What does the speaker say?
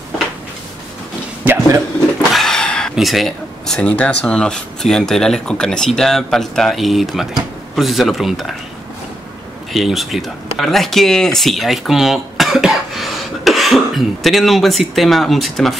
Ya, pero me dice, cenita son unos fideos integrales con carnecita, palta y tomate. Por si se lo preguntan. Ahí hay un suflito. La verdad es que sí, es como teniendo un buen sistema, un sistema.